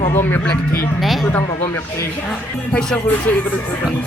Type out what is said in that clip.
버번 밀크 black tea. 네. 소당 버번 밀크 tea. Passion fruit 이그루 두 분.